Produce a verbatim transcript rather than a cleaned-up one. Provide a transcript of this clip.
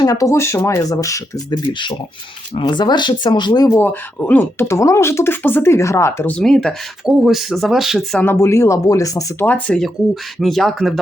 Того, що має завершитись здебільшого. М, Завершиться, можливо, ну, тобто воно може тут і в позитиві грати, розумієте? В когось завершиться наболіла, болісна ситуація, яку ніяк не вдавалося.